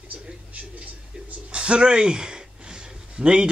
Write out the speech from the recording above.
Three. Needle.